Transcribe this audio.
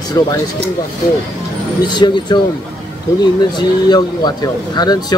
주로 많이 시키는 것 같고, 이 지역이 좀 돈이 있는 지역인 것 같아요. 다른 지역.